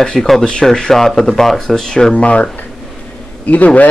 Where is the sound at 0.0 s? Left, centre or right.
Centre.